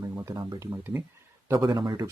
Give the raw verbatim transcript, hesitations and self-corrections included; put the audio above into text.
ಮತ್ತೆ ನಾನು ಭೇಟಿ ಮಾಡ್ತೀನಿ. ತಪ್ಪದೆ ನಮ್ಮ ಯೂಟ್ಯೂಬ್.